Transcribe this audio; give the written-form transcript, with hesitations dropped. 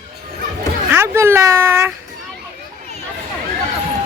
Abdullah.